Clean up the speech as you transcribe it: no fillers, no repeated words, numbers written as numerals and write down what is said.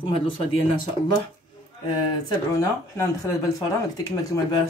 هاد الوصفة ديالنا ان شاء الله. تابعونا، حنا ندخلها دابا الفران. قلت لكم البارح.